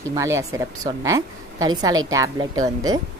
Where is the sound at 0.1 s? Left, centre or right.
Centre.